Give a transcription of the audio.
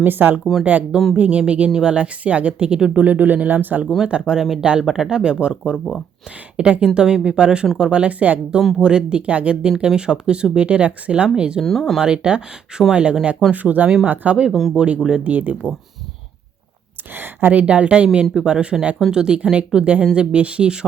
আমি চাল কুমড়োটা একদম ভেঙে ভেঙে নিবা লাগছি, আগের থেকে একটু ডলে ডলে নিলাম চাল কুমড়ো, তারপরে আমি ডাল বাটাটা ব্যবহার করব। এটা কিন্তু আমি প্রিপারেশন করবা লাগছি একদম ভোরের দিকে, আগের দিনকে আমি সব কিছু বেটে রাখছিলাম, এই জন্য আমার এটা সময় লাগে না। এখন সোজা আমি মাখাবো এবং বড়িগুলো দিয়ে দেবো। আর এই ডালটাই মেন প্রিপারেশন। এখন যদি এখানে একটু দেখেন যে বেশি